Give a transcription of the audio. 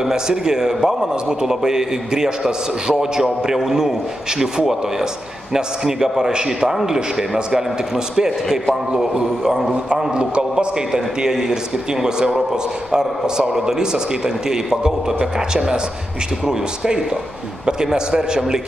Mes irgi, Baumanas būtų labai griežtas žodžio briaunų šlifuotojas, nes knyga parašyta angliškai, mes galim tik nuspėti, kaip anglų kalba skaitantieji ir skirtingose Europos ar pasaulio dalyse skaitantieji pagautų, apie ką čia mes iš tikrųjų skaitom. Bet kai mes verčiam lyg